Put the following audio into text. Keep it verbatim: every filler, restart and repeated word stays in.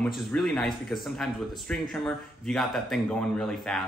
Which is really nice because sometimes with the string trimmer, if you got that thing going really fast,